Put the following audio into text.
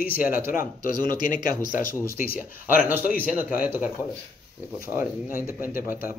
De la Torah. Entonces uno tiene que ajustar su justicia. Ahora, no estoy diciendo que vaya a tocar colas. Por favor, la gente puede interpretar.